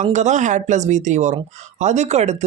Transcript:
அங்கே தான் had plus V3 வரும். அதுக்கு அடுத்து.